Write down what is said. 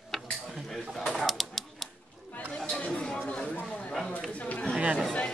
I got it.